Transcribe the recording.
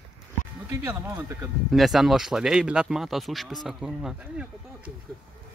Nu, kiekvieną momentą, kad... Nes ten va šlavėjai, blet, matos užpisa, kur. Tai nieko tokio. Kad...